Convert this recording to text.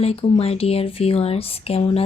আলাইকুম my dear viewers, কেমন?